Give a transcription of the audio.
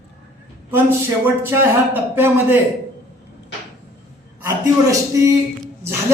पण शेवटच्या ह्या टप्प्यामध्ये अतिवृष्टी झाल्या.